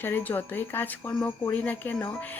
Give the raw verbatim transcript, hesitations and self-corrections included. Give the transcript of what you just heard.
যতই কাজকর্ম করি না কেন।